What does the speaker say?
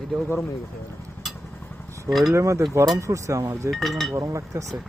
এটাও গরম হয়ে গেছে। শরীরের মধ্যে গরম ছুটছে আমার, যে পরিমাণ গরম লাগতেছে।